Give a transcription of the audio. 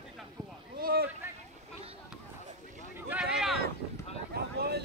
Gut. Hinterher!